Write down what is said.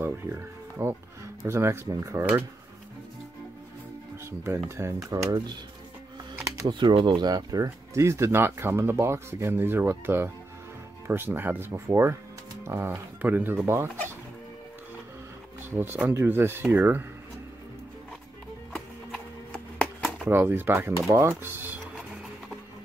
Out here. Oh, there's an X-Men card. There's some Ben 10 cards. Go through all those after. These did not come in the box. Again, these are what the person that had this before put into the box. So let's undo this here. Put all these back in the box.